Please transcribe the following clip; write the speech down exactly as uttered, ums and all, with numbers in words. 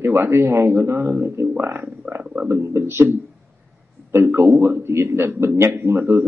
Cái quả thứ hai của nó là cái quả quả, quả bình bình sinh. Từ cũ thì dịch là bình nhật, nhưng mà tôi.